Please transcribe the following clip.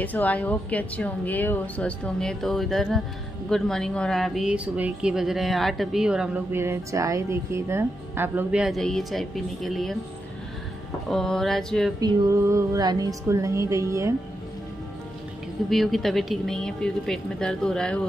So I hope कि अच्छे होंगे और स्वस्थ होंगे। तो इधर गुड मॉर्निंग हो रहा है, अभी सुबह की बज रहे हैं 8 अभी, और हम लोग पी रहे हैं चाय। देखिए इधर आप लोग भी आ जाइए चाय पीने के लिए। और आज पीहू रानी स्कूल नहीं गई है क्योंकि पीहू की तबीयत ठीक नहीं है, पीहू के पेट में दर्द हो रहा है।